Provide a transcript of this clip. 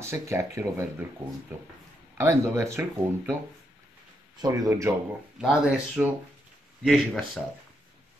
Se chiacchiero perdo il conto. Avendo perso il conto, solito gioco, da adesso 10 passate.